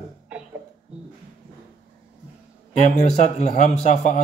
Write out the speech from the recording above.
M. Irsyad Ilham Syafaat.